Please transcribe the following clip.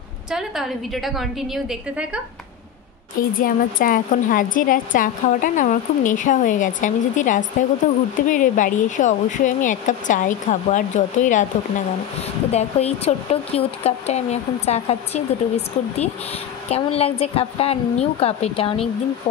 চলো তাহলে ভিডিওটা কন্টিনিউ দেখতে থাকো। এই যে আমার চা এখন হাজির। আর চা খাওয়াটা না আমার খুব নেশা হয়ে গেছে। আমি যদি রাস্তায় কোথাও ঘুরতে বেরোই, বাড়ি এসে অবশ্যই আমি এক কাপ চাই খাবো, আর যতই রাত হোক না কেন। তো দেখো এই ছোট্ট কিউট কাপটায় আমি এখন চা খাচ্ছি দুটো বিস্কুট দিয়ে। কেমন লাগছে কাপটা? আর নিউ কাপ এটা, অনেকদিন।